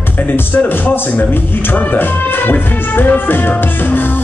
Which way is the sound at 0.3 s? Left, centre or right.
Left.